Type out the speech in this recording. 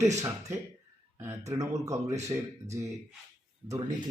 স্বার্থে তৃণমূল কংগ্রেসের যে দুর্নীতি।